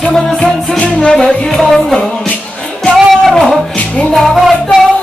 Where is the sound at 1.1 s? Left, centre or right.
Centre.